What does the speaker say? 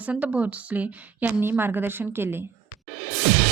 वसंत भोसले यांनी मार्गदर्शन केले.